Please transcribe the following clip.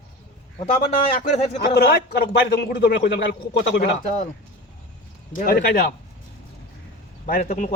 কথা আবার নাই আকরে সাইজ। আকরে হয় কারো বাইরে তো গুটি ধরবে কইলাম, আর কথা কইবে না। চল। বাইরে খাইলাম, বাইরে তো কোনো।